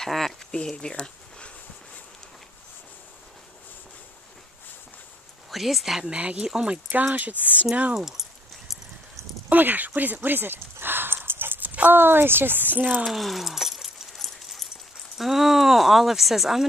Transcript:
Pack behavior. What is that, Maggie? Oh my gosh, it's snow. Oh my gosh, what is it? What is it? Oh, it's just snow. Oh, Olive says, I'm